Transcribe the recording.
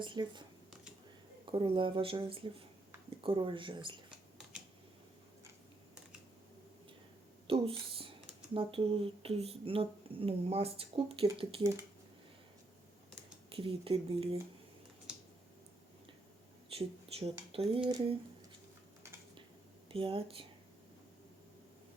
Жезлів, королева жезлів і король жезлів. Туз на, ну, масть кубків такі квіти білі. 4, 5.